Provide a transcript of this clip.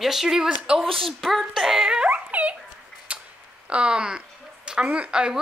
Yesterday was Elvis's birthday. I